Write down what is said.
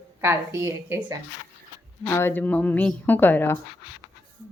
કાલથી વેકેશન. આ બાજુ મમ્મી શું કરો?